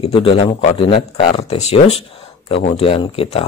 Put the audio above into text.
Itu dalam koordinat kartesius. Kemudian kita